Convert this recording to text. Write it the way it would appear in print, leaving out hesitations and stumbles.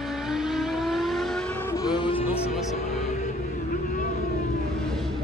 Ouais, non, c'est vrai, c'est vrai.